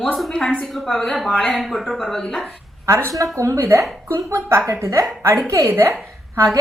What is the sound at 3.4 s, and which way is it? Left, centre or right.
A woman's voice, right.